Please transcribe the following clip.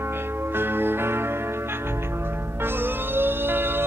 (no speech)